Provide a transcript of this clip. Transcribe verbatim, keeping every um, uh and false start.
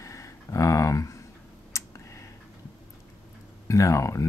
Um, now,